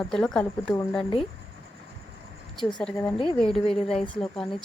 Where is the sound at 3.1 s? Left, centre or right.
Left.